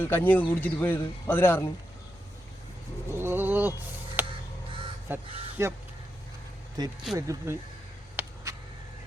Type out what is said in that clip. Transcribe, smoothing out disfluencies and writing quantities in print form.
കഞ്ഞി കുടിച്ചിട്ട് പോയത് 16-ന്. ഓ, സത്യം തെറ്റ് പറ്റിപ്പോയി.